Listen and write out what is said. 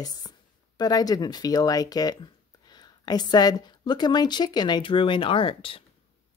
But I didn't feel like it. I said, "Look at my chicken I drew in art."